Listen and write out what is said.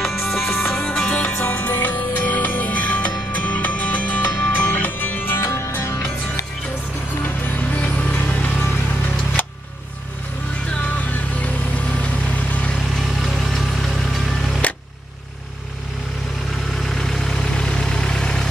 C'est possible de tomber. Tu m'as presque tout donné, tout enlevé.